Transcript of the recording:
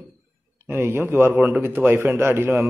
ഇങ്ങനെ ഇരിക്കും. QR code ഉണ്ട്, വിത്ത് വൈഫൈ ഉണ്ട്, അടിയിൽ.